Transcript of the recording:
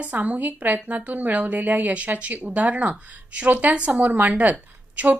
सामूहिक प्रयत्नातून मिळवलेल्या यशाची उदाहरणं श्रोत्यांसमोर मांडत.